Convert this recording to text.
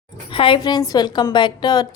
Hi friends, welcome back to our.